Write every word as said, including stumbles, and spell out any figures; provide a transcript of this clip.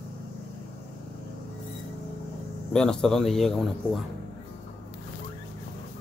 Vean hasta dónde llega una púa.